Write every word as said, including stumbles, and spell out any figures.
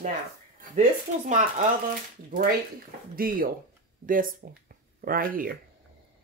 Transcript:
Now, this was my other great deal. This one right here.